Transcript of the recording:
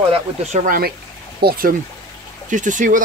Try that with the ceramic bottom just to see what